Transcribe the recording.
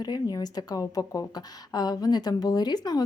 Гривні, ось така упаковка. Вони там були різного.